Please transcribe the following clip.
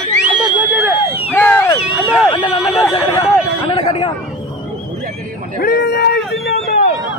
அண்ணனை காட்டுங்க.